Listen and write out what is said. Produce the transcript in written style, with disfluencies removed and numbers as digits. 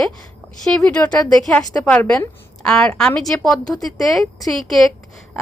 সেই ভিডিওটা দেখে আসতে পারবেন। আর আমি যে পদ্ধতিতে 3 কেক